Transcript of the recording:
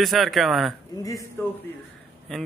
Sarka mana. Индийский tovuq deydi.